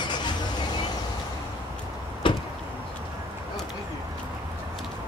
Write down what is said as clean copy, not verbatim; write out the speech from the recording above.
Oh, thank you.